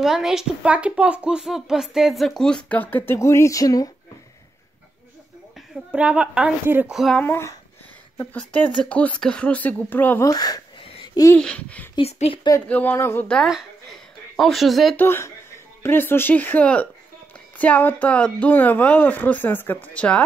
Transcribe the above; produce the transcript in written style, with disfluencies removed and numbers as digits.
Това нещо пак е по-вкусно от пастет закуска, категорично. Правя антиреклама на пастет закуска, в Русе го пробвах и изпих 5 галона вода. Общо взето пресуших цялата Дунава в русенската част.